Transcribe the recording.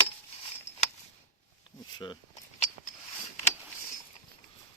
Ну, ще.